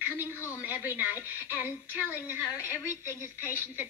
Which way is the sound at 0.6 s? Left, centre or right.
Right.